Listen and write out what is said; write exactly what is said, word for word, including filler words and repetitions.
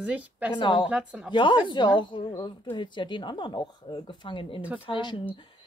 Sich besseren Genau. Platz dann auch zu finden, Ja, ist ja ne? auch, äh, du hältst ja den anderen auch äh, gefangen in einem Total. falschen.